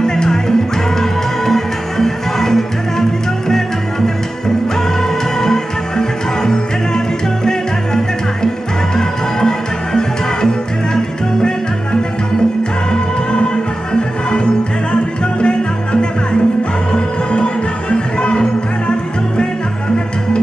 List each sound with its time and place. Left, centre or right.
0.0 s music: left
5.4 s music: centre
17.3 s music: left